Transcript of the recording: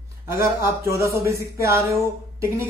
अगर आप 1400 बेसिक पे आ रहे हो, टेक्निकल।